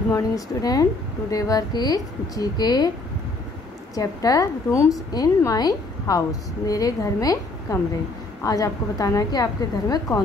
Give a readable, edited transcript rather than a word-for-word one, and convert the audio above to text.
Morning student, today work is GK chapter rooms in my house. मेरे घर में कमरे। आज आपको बताना है कि आपके घर में कौन।